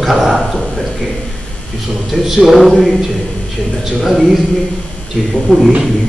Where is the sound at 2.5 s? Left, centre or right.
Centre.